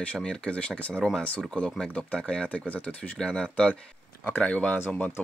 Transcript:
Is a mérkőzésnek, hiszen a román szurkolók megdobták a játékvezetőt füstgránáttal. A Craiova azonban.